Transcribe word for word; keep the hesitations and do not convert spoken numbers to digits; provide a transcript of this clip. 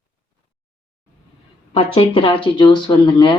பச்சை திராட்சை ஜூஸ் வந்துங்க.